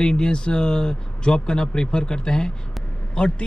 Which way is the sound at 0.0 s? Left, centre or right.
Centre.